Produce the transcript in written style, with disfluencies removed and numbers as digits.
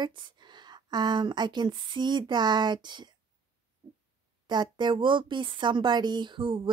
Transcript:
I can see that there will be somebody who